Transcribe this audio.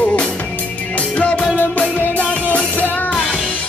Lo vuelven a golpear.